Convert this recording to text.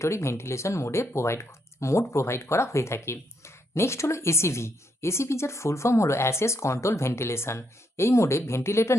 Ventilation mode provide করা হয়ে থাকে। নেক্সট হলো এসিভি। এসিভি যার ফুল ফর্ম হলো assess control ventilation. এই মোডে ভেন্টিলেটর।